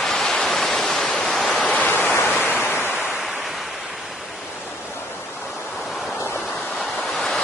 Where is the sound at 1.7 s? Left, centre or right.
Left.